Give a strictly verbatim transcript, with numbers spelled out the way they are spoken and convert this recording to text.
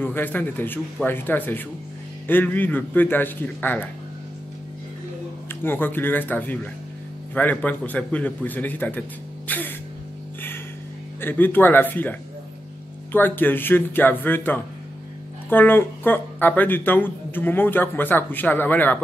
Le restant de tes jours pour ajouter à ses jours, et lui, le peu d'âge qu'il a là, ou encore qu'il lui reste à vivre là, il va les prendre comme ça pour les positionner sur ta tête. Et puis toi, la fille là, toi qui es jeune, qui as vingt ans, quand, quand, à partir du temps où, du moment où tu as commencé à coucher avant les rapports.